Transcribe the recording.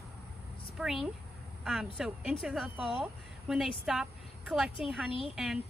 Spring, so into the fall, when they stop collecting honey and